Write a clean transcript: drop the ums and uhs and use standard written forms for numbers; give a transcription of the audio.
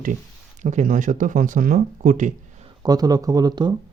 ওকে, 955 কোটি। কত লক্ষ বলো তো?